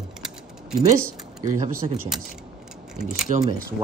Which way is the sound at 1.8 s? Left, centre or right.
Right.